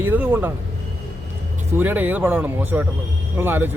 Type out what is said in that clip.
ചെയ്തത് കൊണ്ടാണ്. സൂര്യയുടെ ഏത് പടമാണ് മോശമായിട്ടുള്ളത്? നിങ്ങളൊന്ന് ആലോചിച്ചു.